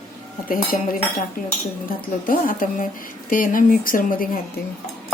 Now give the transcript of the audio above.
आता ह्याच्यामध्ये मी टाकलं होतं, घातलं होतं. आता मग ते ना मिक्सरमध्ये घालते मी.